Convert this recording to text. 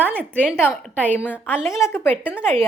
ഞാൻ ഇത്രയും ടൈം, അല്ലെങ്കിലൊക്കെ പെട്ടെന്ന് കഴിയാ.